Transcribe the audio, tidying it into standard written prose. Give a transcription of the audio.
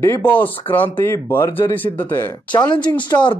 D boss ಕ್ರಾಂತಿ ಭರ್ಜರಿ ಸಿದ್ಧತೆ. Challenging star.